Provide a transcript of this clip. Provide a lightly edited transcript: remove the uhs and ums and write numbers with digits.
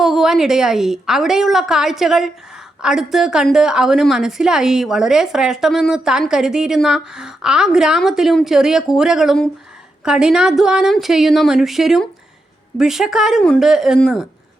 പോകുവാനിടയായി. അവിടെയുള്ള കാഴ്ചകൾ അടുത്ത് കണ്ട് അവന് മനസ്സിലായി, വളരെ ശ്രേഷ്ഠമെന്ന് താൻ കരുതിയിരുന്ന ആ ഗ്രാമത്തിലും ചെറിയ കൂരകളും കഠിനാധ്വാനം ചെയ്യുന്ന മനുഷ്യരും ഭിക്ഷക്കാരുമുണ്ട് എന്ന്.